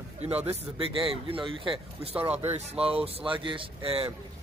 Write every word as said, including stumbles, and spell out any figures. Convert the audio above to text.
You know, this is a big game. You know, you can't, we start off very slow, sluggish, and